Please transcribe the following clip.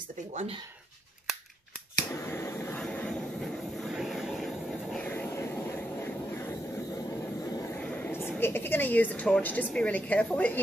The big one. If you're going to use a torch, just be really careful.